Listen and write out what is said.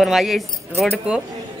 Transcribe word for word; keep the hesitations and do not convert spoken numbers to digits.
बनवाइए इस रोड को।